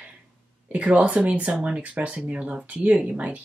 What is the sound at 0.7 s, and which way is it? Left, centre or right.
A woman's voice, right.